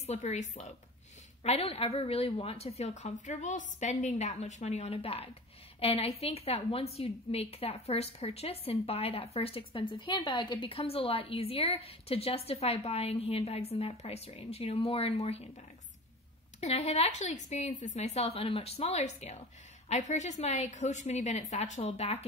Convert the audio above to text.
Slippery slope. I don't ever really want to feel comfortable spending that much money on a bag. And I think that once you make that first purchase and buy that first expensive handbag, it becomes a lot easier to justify buying handbags in that price range, you know, more and more handbags. And I have actually experienced this myself on a much smaller scale. I purchased my Coach Mini Bennett satchel back